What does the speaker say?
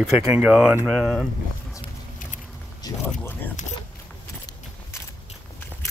Picking going, man. Jog one in.